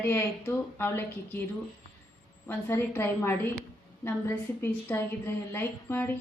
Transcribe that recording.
Ready ಆಯಿತು ಅವಲಕ್ಕಿ ಖೀರು. ಒಂದ್ಸರಿ ಟ್ರೈ ಮಾಡಿ. ನಮ್ಮ ರೆಸಿಪಿ ಇಷ್ಟ ಆಗಿದ್ದರೆ ಲೈಕ್ ಮಾಡಿ.